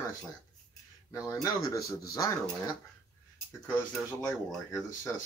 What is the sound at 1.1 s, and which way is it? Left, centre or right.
Speech, centre.